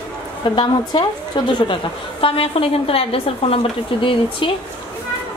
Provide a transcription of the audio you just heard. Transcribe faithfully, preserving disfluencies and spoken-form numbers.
তার দাম হচ্ছে চোদ্দোশো টাকা। তো আমি এখন এখানকার অ্যাড্রেস আর ফোন নাম্বারটা একটু দিয়ে দিচ্ছি।